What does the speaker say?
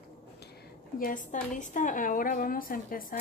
Ya está lista, ahora vamos a empezar.